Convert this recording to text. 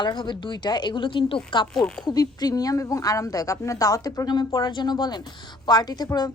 Colour হবে দুইটা। এগুলো কিন্তু কাপড় খুবই প্রিমিয়াম এবং আরামদায়ক। আপনার দাওয়াতে প্রোগ্রামে পরার জন্য বলেন, পার্টিতে।